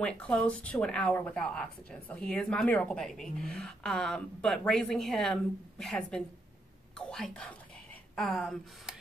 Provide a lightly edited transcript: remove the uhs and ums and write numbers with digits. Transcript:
Went close to an hour without oxygen. So he is my miracle baby. But raising him has been quite complicated.